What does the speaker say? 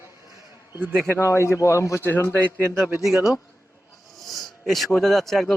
একটু দেখে নাও, এই যে বহরমপুর স্টেশনটা, এই ট্রেনটা বেরিয়ে গেল, এই সোজা যাচ্ছে একদম।